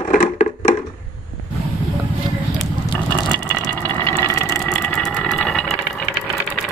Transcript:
(no speech)